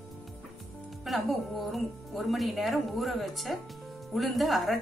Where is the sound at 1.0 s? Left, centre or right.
Centre.